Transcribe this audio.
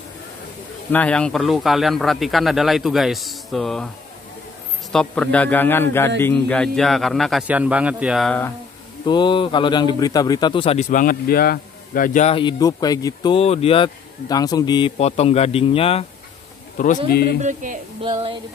Nah, yang perlu kalian perhatikan adalah itu guys, tuh. Stop perdagangan gading gajah, karena kasihan banget ya. Tuh kalau yang di berita-berita tuh sadis banget dia. Gajah hidup kayak gitu, dia langsung dipotong gadingnya, terus di Kayak belalai.